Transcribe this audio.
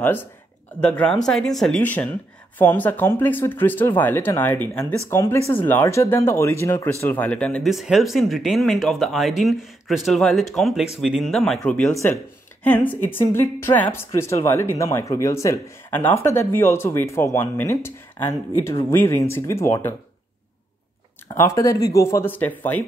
The Gram's iodine solution forms a complex with crystal violet and iodine, and this complex is larger than the original crystal violet, and this helps in retainment of the iodine crystal violet complex within the microbial cell. Hence, it simply traps crystal violet in the microbial cell. And after that, we also wait for 1 minute and we rinse it with water. After that, we go for the step 5.